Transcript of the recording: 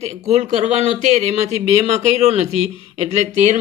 કુલ કરવાનો 13, એમાંથી 2માં કર્યો નથી, એટલે 13.